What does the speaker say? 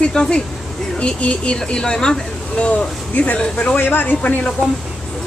Así. Y lo demás, dice, me lo voy a llevar y después ni lo como.